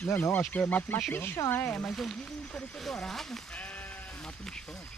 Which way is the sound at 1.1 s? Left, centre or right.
Left.